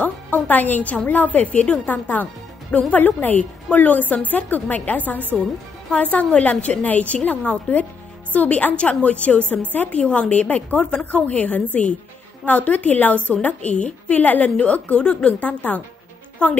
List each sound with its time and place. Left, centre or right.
0.0 s a woman's voice: left
10.8 s a woman's voice: centre
11.1 s a woman's voice: left